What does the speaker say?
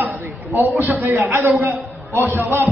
Oo u shaqeeya cadowga oo Shabaab.